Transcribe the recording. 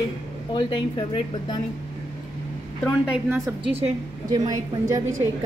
All time favourite બધાની. ત્રણ ટાઈપના સબ્જી છે, જેમાં એક પંજાબી છે, એક.